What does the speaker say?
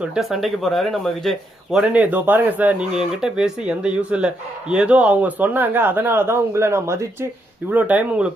சொல்லிட்டு சண்டைக்கு போறாரு நம்ம விஜய். உடனே இதோ பாருங்க சார், நீங்க என்கிட்ட பேசி எந்த யூஸ் இல்லை, ஏதோ அவங்க சொன்னாங்க அதனாலதான் உங்களை நான் மதிச்சு இவ்வளோ டைம் உங்களுக்கு.